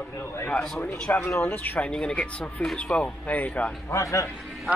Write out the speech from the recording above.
Right, so when you're travelling on this train, you're going to get some food as well. There you go.